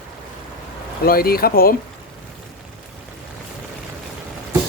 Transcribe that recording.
อร่อยดีครับผม